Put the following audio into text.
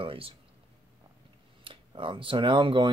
So now I'm going